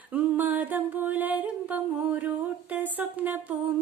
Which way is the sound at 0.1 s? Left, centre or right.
Right.